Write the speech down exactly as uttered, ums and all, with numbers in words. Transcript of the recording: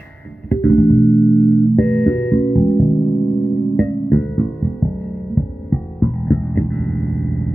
(no speech)